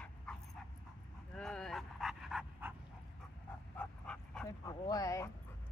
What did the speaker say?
Good. Good boy.